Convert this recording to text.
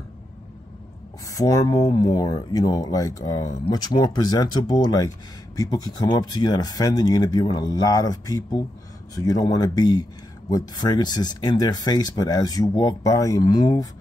formal, more, you know, like much more presentable. Like people can come up to you, not offending. You're going to be around a lot of people, so you don't want to be with fragrances in their face. But as you walk by and move,